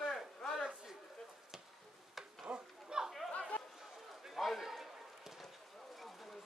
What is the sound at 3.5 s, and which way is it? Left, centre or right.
Chatter, left.